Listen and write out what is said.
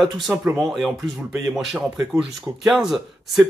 Tout simplement, et en plus vous le payez moins cher en préco jusqu'au 15 septembre.